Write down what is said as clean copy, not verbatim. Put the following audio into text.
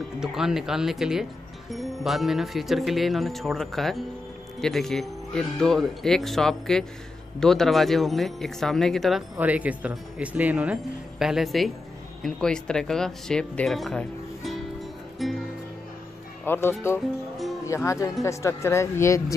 दुकान निकालने के लिए बाद में इन्होंने फ्यूचर के लिए इन्होंने छोड़ रखा है। ये देखिए, ये एक शॉप के दो दरवाजे होंगे, एक सामने की तरफ और एक इस तरफ, इसलिए इन्होंने पहले से ही इनको इस तरह का शेप दे रखा है। और दोस्तों यहाँ जो इनका स्ट्रक्चर है ये।